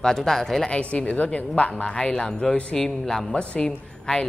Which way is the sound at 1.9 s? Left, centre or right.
Centre.